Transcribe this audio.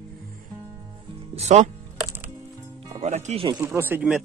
Só. Agora aqui, gente, um procedimento.